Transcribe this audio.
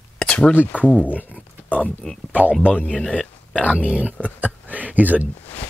It's really cool. Paul Bunyan, I mean, he's a